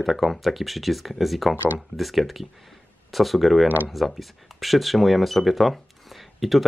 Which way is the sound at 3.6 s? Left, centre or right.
Right.